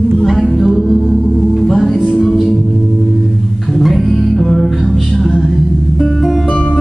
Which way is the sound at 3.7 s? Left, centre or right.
Centre.